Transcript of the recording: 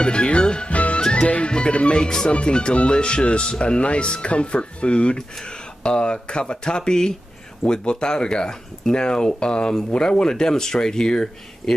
Here. Today we're going to make something delicious, a nice comfort food, cavatappi with bottarga. Now, what I want to demonstrate here